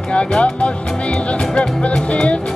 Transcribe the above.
I got most of me is a script for the seers.